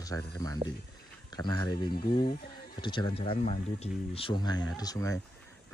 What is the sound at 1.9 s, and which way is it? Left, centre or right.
Speech, left.